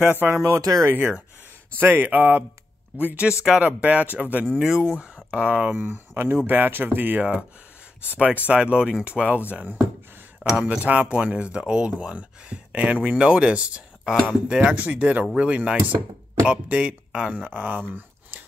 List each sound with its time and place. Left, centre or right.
0.1 s speech: right
0.4 s speech: right
0.9 s speech: right
5.8 s speech: right